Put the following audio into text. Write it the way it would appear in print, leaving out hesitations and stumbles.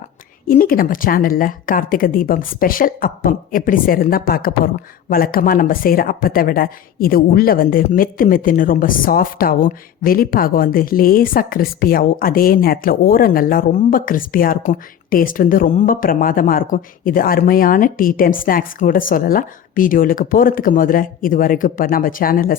இன்றைக்கி நம்ம சேனலில் கார்த்திகை தீபம் ஸ்பெஷல் அப்பம் எப்படி செய்கிறதுன்னு தான் பார்க்க போகிறோம். வழக்கமாக நம்ம செய்கிற அப்பத்தை விட இது உள்ளே வந்து மெத்து மெத்துன்னு ரொம்ப சாஃப்டாகவும், வெளிப்பாகம் வந்து லேசாக கிறிஸ்பியாகவும், அதே நேரத்தில் ஓரங்கள்லாம் ரொம்ப கிறிஸ்பியாக இருக்கும். டேஸ்ட் வந்து ரொம்ப பிரமாதமாக இருக்கும். இது அருமையான tea time snacks கூட சொல்லலாம். வீடியோவுக்கு போகிறதுக்கு முதல்ல இது வரைக்கும் இப்போ நம்ம சேனலை